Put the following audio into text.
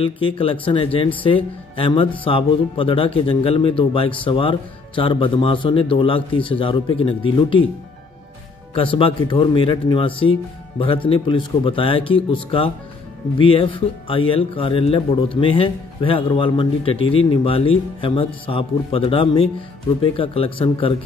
के collection agent से अहमद साबुद पदड़ा के जंगल में दो बाइक सवार चार बदमाशों ने 2,30,000 रुपए की नकदी लूटी। कस्बा किठौर मेरठ निवासी भरत ने पुलिस को बताया कि उसका BFIL कार्यालय बड़ौत में है। वह अग्रवाल मंडी टटीरी निवाली अहमद शाहपुर पदड़ा में रुपए का कलेक्शन करके।